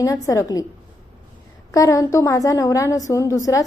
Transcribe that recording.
सरकली, कारण तो माझा नवरा नसून दुसराच.